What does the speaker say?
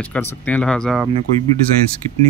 कर सकते हैं, लिहाजा आपने कोई भी डिज़ाइन स्किप नहीं।